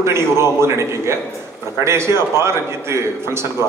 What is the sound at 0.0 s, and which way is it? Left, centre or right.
A man's voice, right.